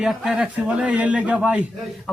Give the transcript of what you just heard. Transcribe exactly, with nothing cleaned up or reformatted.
আটকায় রাখছি বলে এর লেগে ভাই।